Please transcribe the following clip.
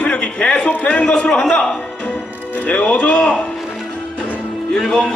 효력이 계속되는 것으로 한다. 제5조 일본.